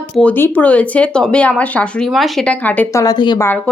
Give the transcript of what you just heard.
প্রদীপ রয়েছে, তবে আমার শাশুড়ি মা সেটা খাটের তলা থেকে বার।